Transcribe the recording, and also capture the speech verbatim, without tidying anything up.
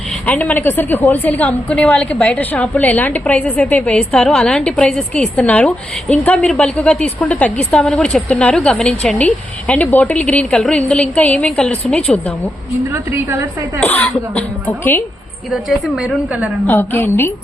And మనకి వచ్చరికి wholesale గా అమ్ముకునే వాళ్ళకి బయట షాపులో ఎలాంటి ప్రైజెస్ అయితే వేస్తారో అలాంటి ప్రైజెస్ కి ఇస్తున్నారు. ఇంకా మీరు బల్క్ గా తీసుకుంటే తగ్గిస్తామని కూడా చెప్తున్నారు, గమనించండి. And bottle green colour. ఇందులో ఇంకా ఏమేం కలర్స్ ఉన్నాయో చూద్దాము. ఇందులో త్రీ కలర్స్ అయితే available గా ఉన్నాయి మేడం. ఓకే. ఇది వచ్చేసి మెరూన్ కలర్ అన్నమాట. ఓకే అండి.